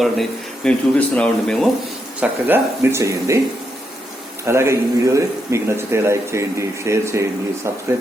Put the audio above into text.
మేము చూపిస్తున్నామండి. మేము చక్కగా మీరు చేయండి. అలాగే ఈ వీడియో మీకు నచ్చితే లైక్ చేయండి, షేర్ చేయండి, సబ్స్క్రైబ్.